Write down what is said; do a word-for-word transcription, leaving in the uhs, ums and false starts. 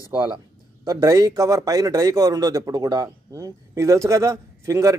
చేసుకోవాలి. Dry cover పైన dry cover ఉండదు ఎప్పుడు కూడా. మీకు తెలుసు కదా, ఫింగర్.